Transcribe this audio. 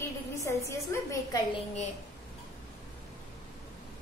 Degree Celsius में bake कर लेंगे।